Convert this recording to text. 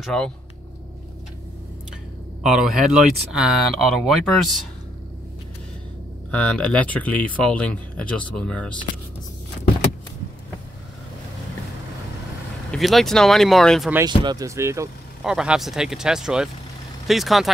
Control, auto headlights and auto wipers, and electrically folding adjustable mirrors. If you'd like to know any more information about this vehicle, or perhaps to take a test drive, please contact